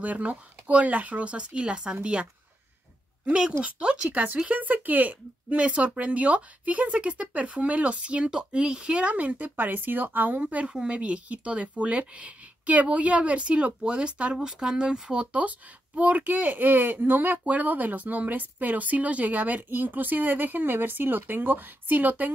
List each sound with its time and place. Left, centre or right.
0.0 s speech: right
3.6 s speech: right
4.1 s speech: right
8.3 s speech: right
10.7 s speech: right
15.3 s speech: right
17.5 s speech: right